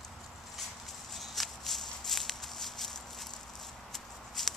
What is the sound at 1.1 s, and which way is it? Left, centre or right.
Walk, centre.